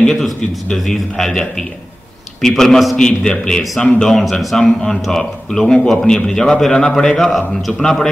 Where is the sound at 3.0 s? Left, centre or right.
Centre.